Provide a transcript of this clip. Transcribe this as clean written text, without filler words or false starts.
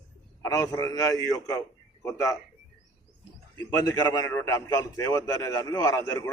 అనవసరంగా ఈ యొక్క కొంత ఇబ్బందికరమైనటువంటి అంశాలు తేవద్దనే దాని మీద వారందరూ కూడా.